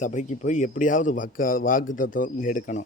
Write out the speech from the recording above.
சபைக்கு போய் எப்படியாவது வாக்குத்தத்தம் எடுக்கணும்.